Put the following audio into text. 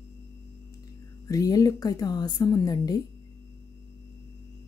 Real look అయితే awesome ఉందండి.